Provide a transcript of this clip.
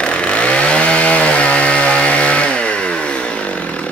(no speech)